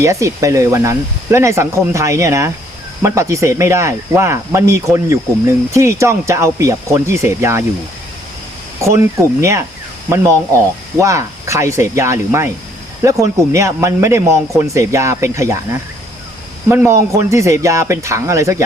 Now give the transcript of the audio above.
ยสิทธิ์ไปเลยวันนั้น และในสังคมไทยเนี่ยนะ มันปฏิเสธไม่ได้ว่ามันมีคนอยู่กลุ่มหนึ่งที่จ้องจะเอาเปรียบคนที่เสพยาอยู่ คนกลุ่มเนี้ยมันมองออกว่าใครเสพยาหรือไม่ และคนกลุ่มเนี้ยมันไม่ได้มองคนเสพยาเป็นขยะนะ มันมองคนที่เสพยาเป็นถังอะไรสักอย่าง